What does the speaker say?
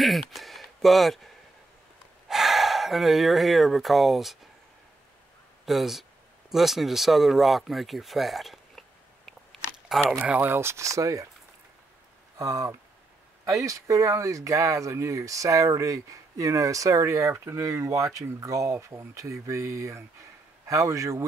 But I know you're here because does listening to Southern rock make you fat? I don't know how else to say it. I used to go down to these guys I knew Saturday afternoon watching golf on TV, and how was your